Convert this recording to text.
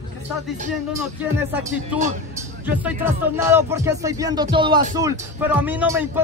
¿Qué estás diciendo? No tienes actitud. Yo estoy trastornado porque estoy viendo todo azul, pero a mí no me importa.